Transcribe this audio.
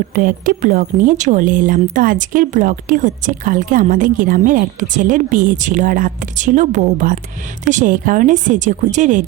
ছোট্ট একটি ব্লগ নিয়ে চলে এলাম। তো আজকের ব্লগটি হচ্ছে কালকে আমাদের গ্রামের একটি ছেলের বিয়ে ছিল আর রাত্রে ছিল বৌভাত। তো সেই কারণে সেজে খুঁজে রেডি।